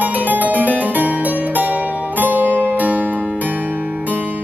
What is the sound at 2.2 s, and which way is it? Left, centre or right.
Music, right.